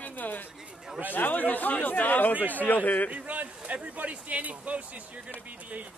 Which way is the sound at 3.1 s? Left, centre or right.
Right.